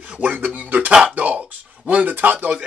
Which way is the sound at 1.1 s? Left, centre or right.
Right.